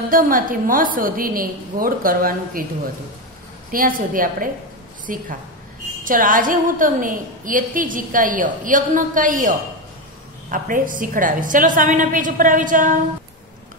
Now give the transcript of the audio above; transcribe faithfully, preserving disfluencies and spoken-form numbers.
શબ્દમાંથી મ શોધીને ગોળ કરવાનું કીધું હતું, ત્યાં સુધી આપણે શીખા. ચલો, આજે હું તમને યતિ જીકા ય, યજ્ઞ કા ય આપણે શીખડાવીશ. ચલો, સામેના પેજ ઉપર આવી જાઓ.